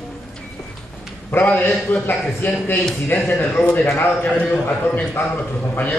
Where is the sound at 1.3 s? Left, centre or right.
Left.